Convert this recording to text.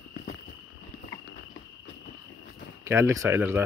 Geldik sayılır zaten.